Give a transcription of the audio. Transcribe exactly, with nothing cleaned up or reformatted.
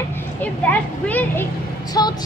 If that real so.